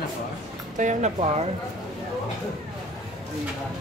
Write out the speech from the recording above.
Tayo na par.